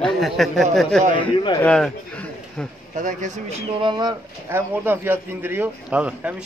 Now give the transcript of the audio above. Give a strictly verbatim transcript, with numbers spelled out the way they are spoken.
Yani. Zaten kesim içinde olanlar hem oradan fiyat bindiriyor Tabii. hem.